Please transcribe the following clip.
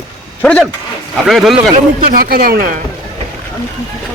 সরে যান। আপনাকে ধরলো কেন? মুখটা ঢাকা দাও না।